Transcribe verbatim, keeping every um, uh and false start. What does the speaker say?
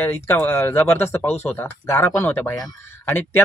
इतका अ, जबरदस्त पाऊस होता, गारा पण होत्या भयान आणि त्या.